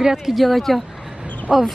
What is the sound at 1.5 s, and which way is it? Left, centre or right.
Speech, right.